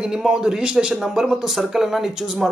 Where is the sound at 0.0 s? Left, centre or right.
Centre.